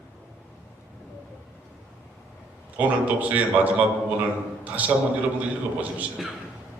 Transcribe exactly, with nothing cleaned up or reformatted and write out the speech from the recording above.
오늘 독서의 마지막 부분을 다시 한번 여러분들 읽어보십시오.